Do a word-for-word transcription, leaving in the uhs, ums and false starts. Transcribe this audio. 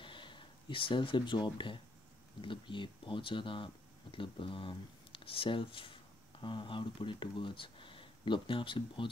ये self absorbed है, मतलब ये बहुत ज़्यादा मतलब self, how to put it to words, मतलब अपने आप से बहुत।